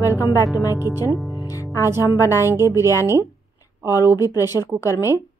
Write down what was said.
Welcome back to my kitchen. आज हम बनाएंगे बिरयानी और वो भी प्रेशर कुकर में।